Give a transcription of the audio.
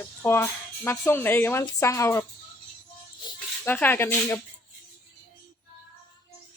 พอมักทรงไหนก็มาสั่งเอาครับ ราคากันเองครับ